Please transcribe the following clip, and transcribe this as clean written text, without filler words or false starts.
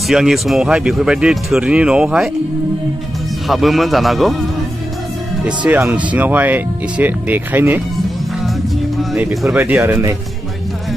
सिगांनि समावहाय बेफोरबायदि थोरिनि न'आवहाय हाबोमोन जानांगौ। एसे आं सिङावहाय एसे देखायनो नै बेफोरबायदि आरो नै।